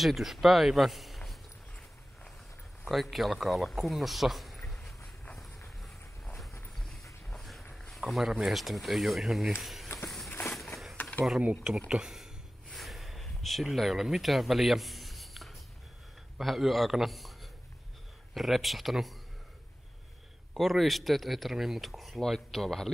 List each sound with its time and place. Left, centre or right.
0.0 s speech: centre
2.8 s speech: centre
5.0 s walk: centre
7.9 s speech: centre
10.0 s run: centre
10.5 s a sound: centre
11.9 s speech: centre
12.7 s a sound: centre
16.3 s a man's voice: centre
20.5 s speech: centre